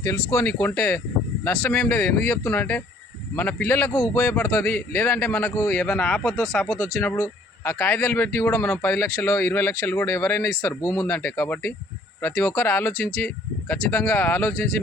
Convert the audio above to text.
తెలుసుకొని కొంటే నష్టం ఏం లేదు. ఎందుకు చెప్తున్నా అంటే మన పిల్లలకు ఉపయోగపడుతుంది. లేదంటే మనకు ఏమైనా ఆపద సాపత వచ్చినప్పుడు ఆ కాగితాలు పెట్టి కూడా మనం 10 లక్షలు 20 లక్షలు కూడా ఎవరైనా ఇస్తారు భూమి ఉందంటే. కాబట్టి ప్రతి ఒక్కరు ఆలోచించి, ఖచ్చితంగా ఆలోచించి.